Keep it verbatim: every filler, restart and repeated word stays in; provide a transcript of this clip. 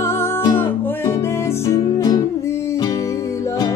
ඔය දැසින් වෙන් වීලා.